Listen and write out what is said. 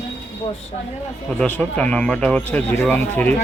বর্ষা। তো দর্শক, তার নাম্বারটা হচ্ছে 013।